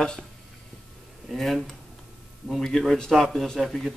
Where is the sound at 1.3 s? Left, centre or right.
Centre.